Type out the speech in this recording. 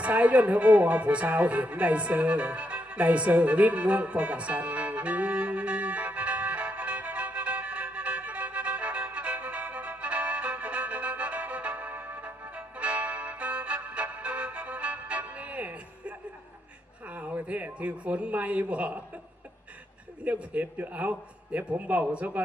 สายยนต์โอ้ ผู้สาวเห็นได้เซอ ได้เซอวินง่วงปอกสัน แน่ ห่าวแท้ ถืกฝนใหม่บ่ ยังเผ็ดอยู่ เอา เดี๋ยวผมเว้าซะก่อน